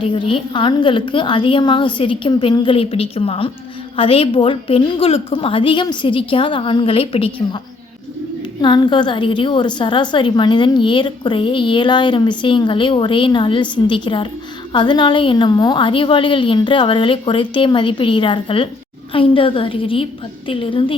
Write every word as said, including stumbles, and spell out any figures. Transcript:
அறிகுறி, ஆண்களுக்கு அதிகமாக சிரிக்கும் பெண்களை பிடிக்குமாம். அதேபோல் பெண்களுக்கும் அதிகம் சிரிக்காத ஆண்களை பிடிக்குமாம். நான்காவது அறிகுறி, ஒரு சராசரி மனிதன் ஏறக்குறைய ஏழாயிரம் விஷயங்களை ஒரே நாளில் சிந்திக்கிறார். அதனால என்னமோ அறிவாளிகள் என்று அவர்களை குறைத்தே மதிப்பிடுகிறார்கள். ஐந்தாவது அறிகுறி, பத்திலிருந்து.